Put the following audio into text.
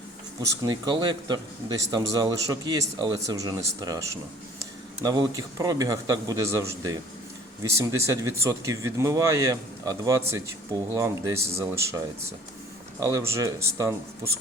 Впускний колектор, десь там залишок є, але це вже не страшно. На великих пробігах так буде завжди. 80% відмиває, а 20% по углам десь залишається. Але вже стан впускного.